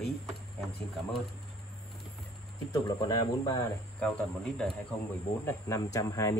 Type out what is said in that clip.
Ý. Em xin cảm ơn. Tiếp tục là con A43 này, cao tần 1 lít đời 2014 này, 520.